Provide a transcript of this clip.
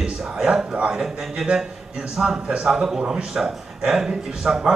Hayat ve ahiret dengede, insan fesada uğramışsa, eğer bir ifsat var.